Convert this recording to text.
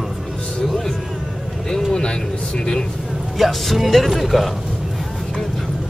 すごいな。電話ないのに住んでるんですか？いや、住んでるというか。